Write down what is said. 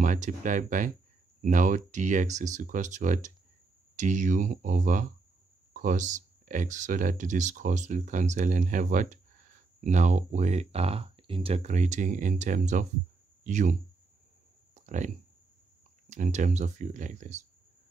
Multiply by, now dx is equals to what? Du over cos x, so that this cos will cancel and have what? Now we are integrating in terms of u, right? In terms of u like this.